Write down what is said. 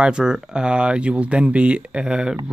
Driver, you will then be